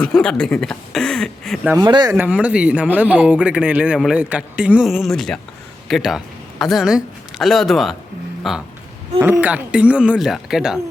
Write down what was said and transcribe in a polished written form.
കട്ടിങ്ങില്ല. നമ്മുടെ ബ്ലോഗ് എടുക്കണേൽ നമ്മൾ കട്ടിങ്ങൊന്നുമില്ല കേട്ടാ. അതാണ് അല്ല പാത്തുമ്മ? ആ, നമ്മൾ കട്ടിങ്ങൊന്നുമില്ല കേട്ടാ.